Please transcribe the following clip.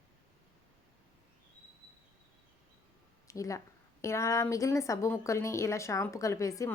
ఇలా ఇలా మిగిలిన సబ్బు ముక్కల్ని ఇలా షాంపూ కలిపేసి.